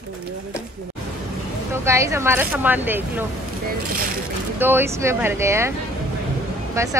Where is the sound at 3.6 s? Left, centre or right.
Right.